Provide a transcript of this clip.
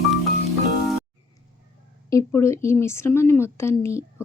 ఇప్పుడు ఈ మిశ్రమాన్ని మొత్తాన్ని.